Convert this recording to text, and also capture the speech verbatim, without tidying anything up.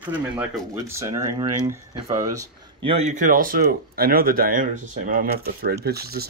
Put them in like a wood centering ring if I was, you know, you could also, I know the diameter is the same. I don't know if the thread pitch is the same.